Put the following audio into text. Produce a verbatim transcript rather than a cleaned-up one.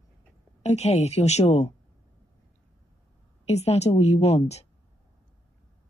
Okay, if you're sure. Is that all you want?